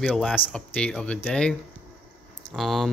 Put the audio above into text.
Be the last update of the day.